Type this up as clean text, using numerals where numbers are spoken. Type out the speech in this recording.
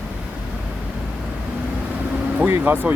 거기 가서.